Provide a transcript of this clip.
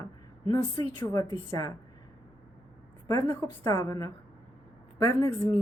Насичуватися в певних обставинах, в певних змінах.